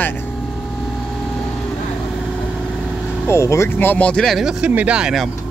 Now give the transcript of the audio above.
โอ้ผมมองที่แรกนี่ก็ขึ้นไม่ได้นะครับ